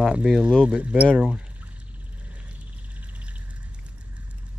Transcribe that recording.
Might be a little bit better one.